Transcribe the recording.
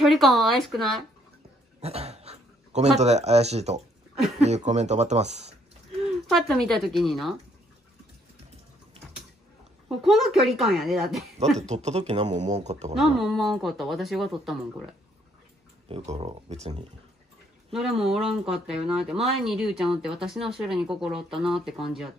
距離感は怪しくない？コメントで怪しいというコメント待ってます。パッと見たときにな。この距離感やで、だって。だって撮った時何も思わんかったから。何も思わんかった。私が撮ったもん、これ。だから別に。どれもおらんかったよなって。前にりゅうちゃんおって、私の後ろに心おったなって感じやっ